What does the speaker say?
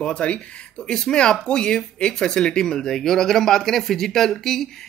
बहुत सारी, तो इसमें आपको ये एक फैसिलिटी मिल जाएगी। और अगर हम बात करें फिजिटल की,